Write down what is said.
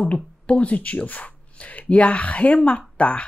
Positivo e arrematar.